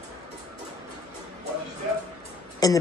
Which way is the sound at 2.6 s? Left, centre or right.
Centre.